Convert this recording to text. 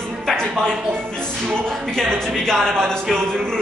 Infected by an office stool. Be careful to be guided by this golden rule.